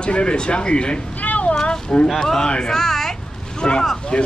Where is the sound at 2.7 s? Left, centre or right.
Centre.